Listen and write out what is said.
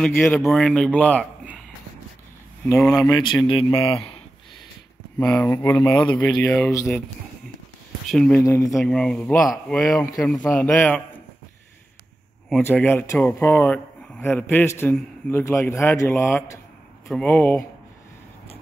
To get a brand new block. You know, when I mentioned in my one of my other videos that shouldn't be anything wrong with the block. Well, come to find out, once I got it tore apart, I had a piston, it looked like it hydrolocked from oil.